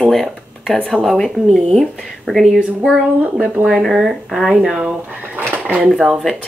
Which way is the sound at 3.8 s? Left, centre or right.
Centre.